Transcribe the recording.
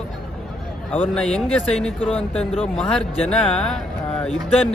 ಅವ್ರನ್ನ ಹೆಂಗೆ ಸೈನಿಕರು ಅಂತಂದ್ರು, ಮಹರ್ ಜನ ಯುದ್ಧ.